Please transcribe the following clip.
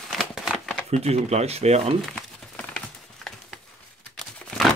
Fühlt sich schon gleich schwer an.